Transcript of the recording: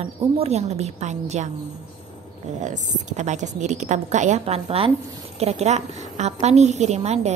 umur yang lebih panjang. Yes, kita baca sendiri, kita buka ya pelan-pelan. Kira-kira apa nih kiriman